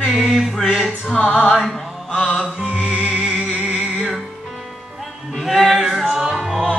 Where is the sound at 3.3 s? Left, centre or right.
Centre.